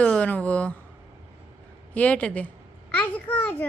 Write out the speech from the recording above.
నువ్వు ఏటిది? అది కాదు.